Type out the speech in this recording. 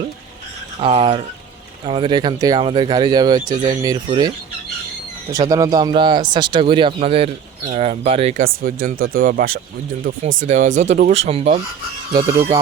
আর আমাদের এখান থেকে আমাদের গাড়ি যাবে হচ্ছে যে মিরপুরে। তো সাধারণত আমরা চেষ্টা করি আপনাদের বাড়ির কাছ পর্যন্ত অথবা বাসা পর্যন্ত পৌঁছে দেওয়া যতটুকু সম্ভব, যতটুকু।